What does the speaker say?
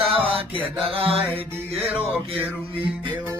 Wakĩendaga ĩndigĩrwo kĩrumi.